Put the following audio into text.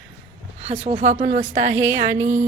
हा सोफा पण मस्त आहे आणि.